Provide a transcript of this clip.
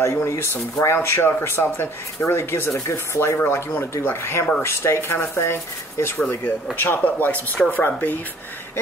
You want to use some ground chuck or something. It really gives it a good flavor, like you want to do like a hamburger steak kind of thing. It's really good. Or chop up like some stir-fried beef.